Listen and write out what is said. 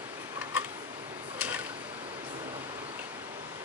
(no speech)